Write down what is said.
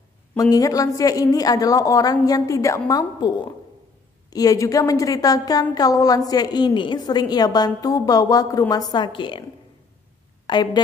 Mengingat lansia ini adalah orang yang tidak mampu. Ia juga menceritakan kalau lansia ini sering ia bantu bawa ke rumah sakit. Aipda.